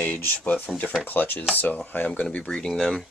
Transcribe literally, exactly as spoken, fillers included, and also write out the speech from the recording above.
Age, but from different clutches, so I am going to be breeding them.